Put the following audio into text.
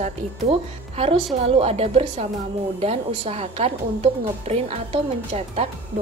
Saat itu harus selalu ada bersamamu dan usahakan untuk ngeprint atau mencetak.